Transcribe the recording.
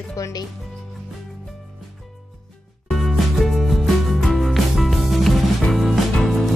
చేసుకోండి.